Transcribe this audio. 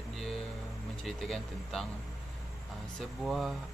Dia menceritakan tentang sebuah